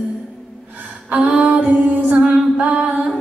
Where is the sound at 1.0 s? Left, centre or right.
Right.